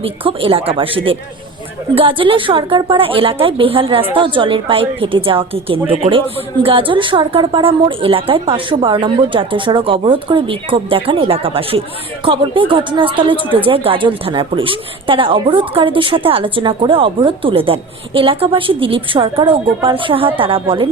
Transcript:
বিক্ষোভ এলাকাবাসীদের। গাজলের সরকারপাড়া এলাকায় বেহাল রাস্তা ও জলের পাইপ ফেটে যাওয়াকে কেন্দ্র করে গাজল সরকারপাড়া মোড় এলাকায় 512 নম্বর জাতীয় সড়ক অবরোধ করে বিক্ষোভ দেখান এলাকাবাসী। খবর পেয়ে ঘটনাস্থলে ছুটে যায় গাজল থানার পুলিশ। তারা অবরোধকারীদের সাথে আলোচনা করে অবরোধ তুলে দেন। এলাকাবাসী দিলীপ সরকার ও গোপাল সাহা তারা বলেন,